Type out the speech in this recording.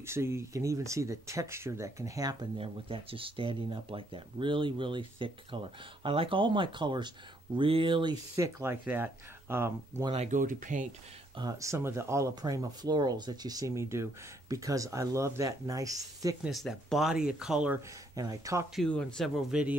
So you can even see the texture that can happen there with that just standing up like that. Really, really thick color. I like all my colors really thick like that when I go to paint some of the Alla Prima florals that you see me do, because I love that nice thickness, that body of color. And I talked to you in several videos.